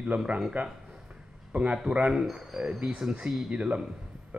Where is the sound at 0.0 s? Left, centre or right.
Centre.